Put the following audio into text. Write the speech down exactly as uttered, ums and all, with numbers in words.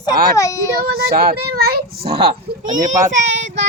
आठ, सात, सहा आणि पाच.